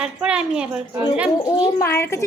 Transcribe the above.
তারপর আমি আবার করলাম ও মায়ের কাছে।